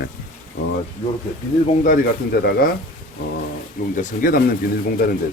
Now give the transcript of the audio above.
요렇게 비닐봉다리 같은 데다가 요 이제 성게 담는 비닐봉다리인데.